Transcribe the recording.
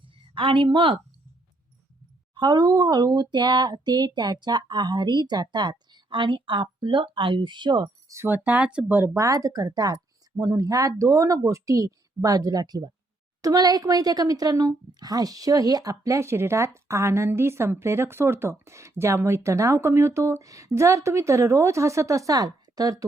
आणि मग हळूहळू ते त्याच्या आहारी जातात आणि आपलं आयुष्य स्वतःच बर्बाद करतात. म्हणून ह्या दोन गोष्टी बाजूला ठेवा. तुम्हाला एक माहिती आहे का मित्रांनो, हास्य हे आपल्या शरीरात आनंदी संप्रेरक सोडतं, ज्यामुळे तणाव कमी होतो. जर तुम्ही दररोज हसत असाल तर.